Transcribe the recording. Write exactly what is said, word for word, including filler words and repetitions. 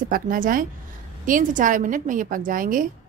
पक ना जाएं। तीन से चार मिनट में ये पक जाएंगे।